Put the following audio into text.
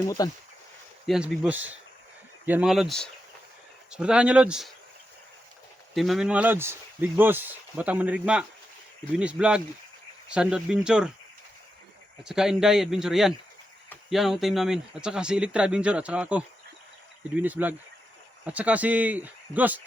Kalimutan. Yan si Big Boss. Yan mga Lods. Suportahan nyo, Lods. Team namin mga Lods. Big Boss, Batang Manirigma, Edwinis Vlog, Sando Adventure, at saka Inday Adventure. Yan. Yan ang team namin. At saka si Electra Adventure, at saka ako, Edwinis Vlog. At saka si Ghost.